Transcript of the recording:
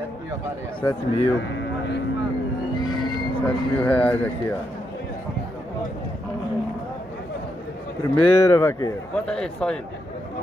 7 mil. 7 mil reais aqui, ó. Primeira, vaqueiro. Bota aí, só ele.